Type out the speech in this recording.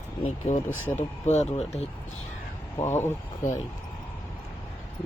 இன்னைக்கு ஒரு சிறப்பு அறுவடை பாவக்காய்.